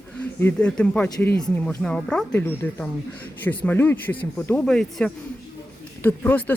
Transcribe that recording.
І тим паче різні можна обрати, люди там щось малюють, щось їм подобається. Тут просто.